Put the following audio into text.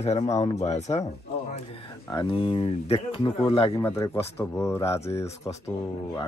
पनि आउनु भएछ। अनि देख्नुको लागि मात्रै कस्तो भयो राजेश, कस्तो।